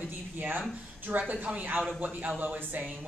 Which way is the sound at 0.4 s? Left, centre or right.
Right.